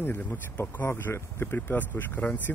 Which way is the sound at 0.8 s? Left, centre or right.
Left.